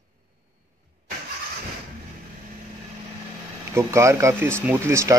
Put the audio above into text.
तो कार काफ़ी smoothly start.